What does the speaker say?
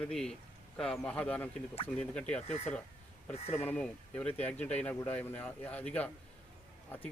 అనేది ఒక మహాదానం కిందకి వస్తుంది. ఎందుకంటే అత్యవసర పరిస్థితుల్లో మనము ఎవరైతే యాక్సిడెంట్ అయినా కూడా ఏమైనా అతిగా.